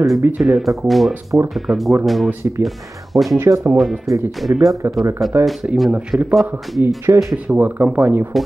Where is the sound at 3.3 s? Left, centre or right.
Right.